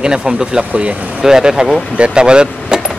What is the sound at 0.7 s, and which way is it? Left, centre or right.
Speech, right.